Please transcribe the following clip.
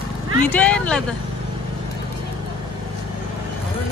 ཉི་ཏན་ལ་ད།